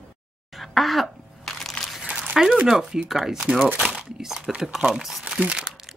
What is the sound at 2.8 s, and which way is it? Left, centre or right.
Speech, centre.